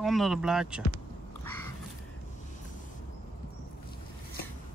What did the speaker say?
Onder de blaadje.